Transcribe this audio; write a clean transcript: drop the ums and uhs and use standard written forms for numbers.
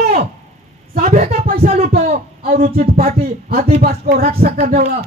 सभी का पैसा लूटो और उचित पार्टी आदिवासी को रक्षा करने वाला।